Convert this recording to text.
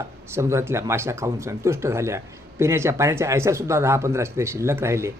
समुद्रातल्या माशा खाऊन संतुष्ट झाल्या. पिण्याच्या पाण्याचे आयसरसुद्धा 10-15 शिल्लक राहिले.